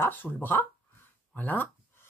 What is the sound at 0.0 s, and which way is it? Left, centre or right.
Speech, left.